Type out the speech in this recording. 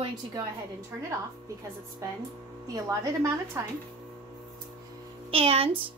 Going to go ahead and turn it off because it's been the allotted amount of time. And